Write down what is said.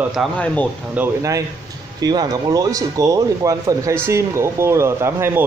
R821 hàng đầu hiện nay. Khi khách hàng gặp lỗi sự cố liên quan phần khay sim của Oppo R821.